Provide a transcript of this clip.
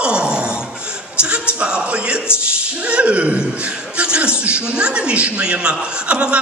Oh, dat war aber jetzt schön. Das hast du schon lange nicht mehr gemacht. Aber